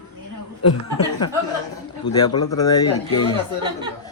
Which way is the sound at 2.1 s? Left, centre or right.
Centre.